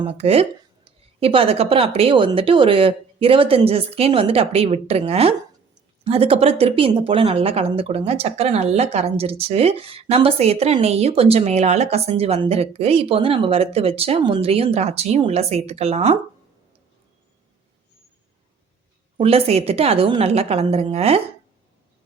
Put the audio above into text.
நமக்கு. இப்போ அதுக்கப்புறம் அப்படியே வந்துட்டு ஒரு 25 செகண்ட் வந்துட்டு அப்படியே விட்டுருங்க. அதுக்கப்புறம் திருப்பி இந்த போல் நல்லா கலந்து கொடுங்க. சர்க்கரை நல்லா கரைஞ்சிருச்சு. நம்ம சேர்த்துற நெய்யும் கொஞ்சம் மேலால் கசஞ்சு வந்திருக்கு. இப்போ வந்து நம்ம வறுத்து வச்ச முந்திரியும் திராட்சையும் உள்ளே சேர்த்துக்கலாம். உள்ளே சேர்த்துட்டு அதுவும் நல்லா கலந்துருங்க.